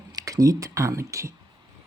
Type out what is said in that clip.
Knit Anki.